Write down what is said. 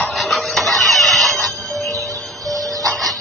(no speech)